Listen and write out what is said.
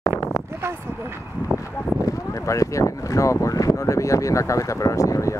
¿Qué pasa? Me parecía que no, pues no le veía bien la cabeza, pero ahora sí, ahora ya.